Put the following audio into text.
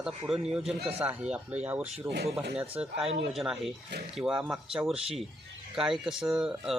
आता पुढं नियोजन कसं आहे आपलं? ह्या वर्षी रोपं भरण्याचं काय नियोजन आहे किंवा मागच्या वर्षी काय कसं?